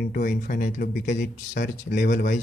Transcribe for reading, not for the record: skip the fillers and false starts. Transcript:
Into an infinite loop because it search level wise.